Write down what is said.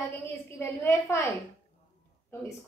कहेंगे इसकी वैल्यू है 5, तो हम इसको।